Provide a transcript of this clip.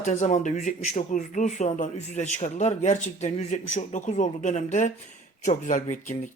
Zaten zamanda 179'du. Sonradan 300'e çıkardılar. Gerçekten 179 olduğu dönemde çok güzel bir etkinlik.